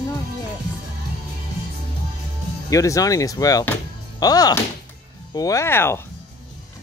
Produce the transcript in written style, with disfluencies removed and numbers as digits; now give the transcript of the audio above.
Not yet. You're designing this well. Oh, wow.